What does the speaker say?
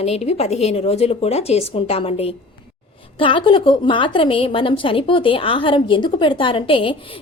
అనేటివి 15 రోజులు కూడా చేసుకుంటామండి. కాకులకు మాత్రమే మనం చనిపోతే ఆహారం ఎందుకు పెడతారంటే,